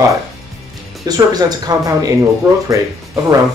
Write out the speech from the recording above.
This represents a compound annual growth rate of around